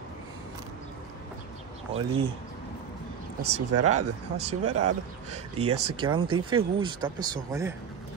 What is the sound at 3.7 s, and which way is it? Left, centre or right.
Speech, right.